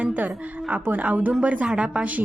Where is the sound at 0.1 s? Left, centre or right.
Right.